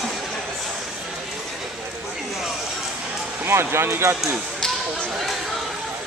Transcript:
Come on, John, you got this.